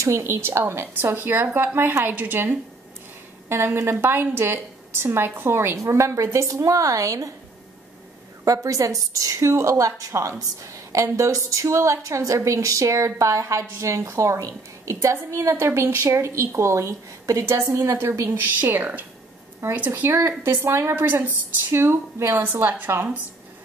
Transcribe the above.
Between each element. So here I've got my hydrogen, and I'm going to bind it to my chlorine. Remember, this line represents two electrons, and those two electrons are being shared by hydrogen and chlorine. It doesn't mean that they're being shared equally, but it does mean that they're being shared. All right, so here this line represents two valence electrons.